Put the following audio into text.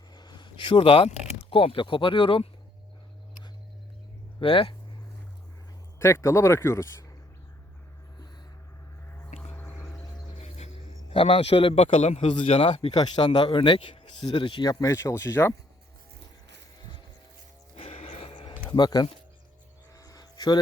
Şuradan komple koparıyorum ve tek dalı bırakıyoruz. Hemen şöyle bir bakalım hızlıcana, birkaç tane daha örnek sizler için yapmaya çalışacağım. Bakın. Şöyle.